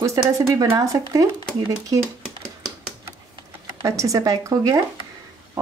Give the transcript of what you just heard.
उस तरह से भी बना सकते हैं। ये देखिए अच्छे से पैक हो गया है।